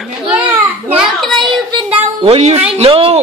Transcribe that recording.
Yeah. Now can I open that one? What do you? No.